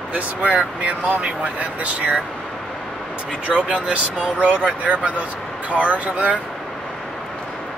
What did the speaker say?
This is where me and Mommy went in this year. We drove down this small road right there by those cars over there.